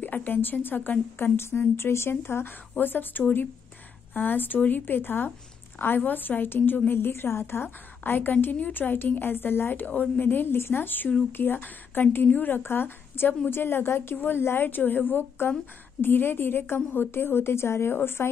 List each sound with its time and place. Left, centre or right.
0.0 s a woman's voice: left
9.8 s a woman's voice: left